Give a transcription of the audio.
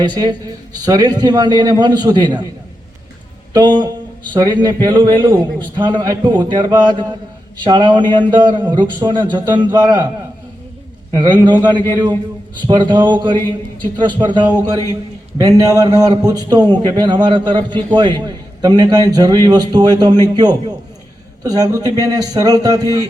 છે શરીરથી માંડીને મન સુધીના. તો શરીરને પહેલું વહેલું સ્થાન આપ્યું. ત્યારબાદ શાળાઓની અંદર વૃક્ષોના જતન દ્વારા રંગરોગાન કર્યું, સ્પર્ધાઓ કરી, ચિત્ર સ્પર્ધાઓ કરી. બેનને અવારનવાર પૂછતો હું કે બેન, અમારા તરફથી કોઈ તમને કાંઈ જરૂરી વસ્તુ હોય તો અમને કયો. તો જાગૃતિબેને સરળતાથી.